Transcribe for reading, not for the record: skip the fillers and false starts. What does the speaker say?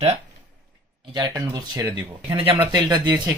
এই যে আরেকটা নুডলস ছেড়ে দিব। এখানে যে আমরা তেলটা দিয়েছি।